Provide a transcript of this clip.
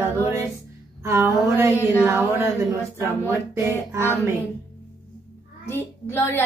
Pecadores, ahora y en la hora de nuestra muerte. Amén. Gloria.